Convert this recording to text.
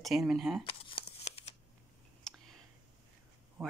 منها.